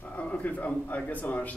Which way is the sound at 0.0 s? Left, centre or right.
Left.